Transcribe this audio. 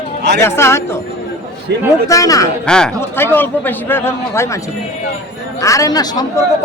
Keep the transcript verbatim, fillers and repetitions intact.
বেচা হয় তো মুখ দেয় না। হ্যাঁ। মুখ থেকে অল্প বেশি করে ফের মোর ভাই মানুষ আর এমনা সম্পর্ক।